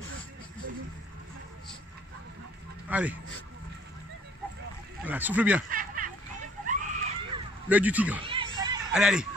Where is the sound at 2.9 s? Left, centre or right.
Centre.